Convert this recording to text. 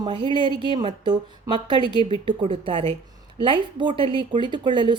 ಮಹಿಳೆಯರಿಗೆ ಮತ್ತು ಮಕ್ಕಳಿಗೆ ಬಿಟ್ಟುಕೊಡುತ್ತಾರೆ. ಲೈಫ್ ಬೋಟಲ್ಲಿ ಕುಳಿತುಕೊಳ್ಳಲು.